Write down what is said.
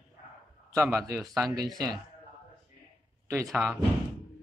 转把只有3根线，对插。